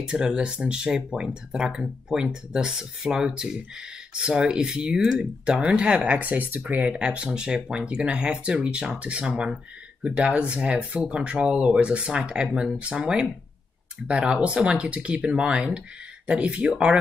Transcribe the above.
A list in SharePoint that I can point this flow to. So if you don't have access to create apps on SharePoint, you're going to have to reach out to someone who does have full control or is a site admin somewhere. But I also want you to keep in mind that if you are a